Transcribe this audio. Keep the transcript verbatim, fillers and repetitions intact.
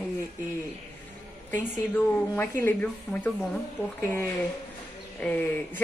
E, e tem sido um equilíbrio muito bom, porque é,